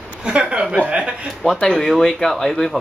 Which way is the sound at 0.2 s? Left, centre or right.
Right.